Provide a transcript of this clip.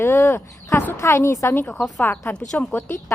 ด้อค่ะสุดท้ายนี้สาวนี้ก็ขอฝากท่านผู้ชมกดติดตาม